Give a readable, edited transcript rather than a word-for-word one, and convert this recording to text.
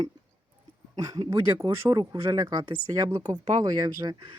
Будь-якого шороху вже лякатися. Яблуко впало, я вже.